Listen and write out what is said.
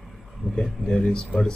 Okay, there is what is.